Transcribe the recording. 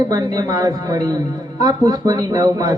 બંને માણસ મળી આ પુષ્પની 9 માસ.